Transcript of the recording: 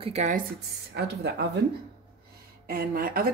Okay guys, it's out of the oven, and my other